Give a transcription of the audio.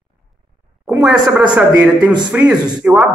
Como essa braçadeira tem os frisos, eu